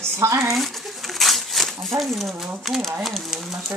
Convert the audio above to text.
Sorry. I thought you were a little tape. I didn't use much.